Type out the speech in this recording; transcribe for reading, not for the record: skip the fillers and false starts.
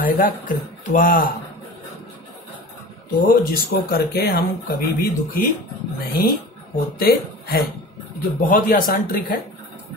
आएगा कृत्वा। तो जिसको करके हम कभी भी दुखी नहीं होते हैं। ये बहुत ही आसान ट्रिक है।